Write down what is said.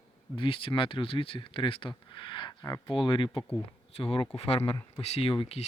200 метрів звідси, 300, поле ріпаку. Цього року фермер посіяв якісь.